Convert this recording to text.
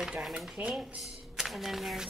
Diamond paint. And then there's